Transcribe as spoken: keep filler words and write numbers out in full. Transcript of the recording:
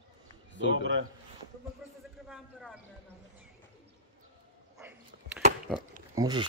Добре. Мы просто закрываем парадное на ночь. Можешь?